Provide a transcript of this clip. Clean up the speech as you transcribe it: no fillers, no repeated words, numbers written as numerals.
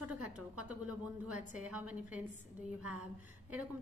ছোটোখাটো, কতগুলো বন্ধু আছে, how many friends do you have, এরকম।